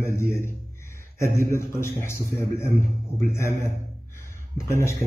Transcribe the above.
ديالي. هاد البلاد مبقيناش كنحسو فيها بالأمن وبالامان، مبقيناش.